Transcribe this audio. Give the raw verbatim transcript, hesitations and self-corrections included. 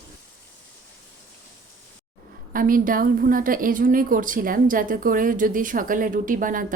আমি ডাউল ভুনাটা এজন্যই করছিলাম যাতে করে যদি সকালে রুটি বানাতাম।